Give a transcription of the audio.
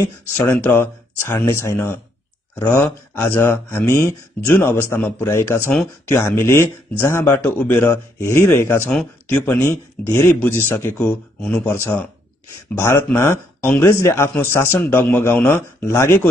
षड्यन्त्र छाड्ने छैन। र आज हामी जुन अवस्थामा पुर्याएका छौं, त्यो हामीले जहाँबाट उभिएर हेरिरहेका छौं, त्यो पनि धेरै बुझिसकेको हुनुपर्छ। भारतमा अंग्रेजले आफ्नो शासन डगमगाउन लागेको।